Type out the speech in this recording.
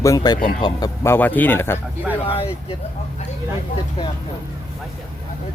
เบิ่งไปพร้อมๆกับบ่าววาทีนี่แหละครับ 7178